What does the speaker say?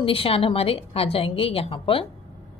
निशान हमारे आ जाएंगे यहाँ पर।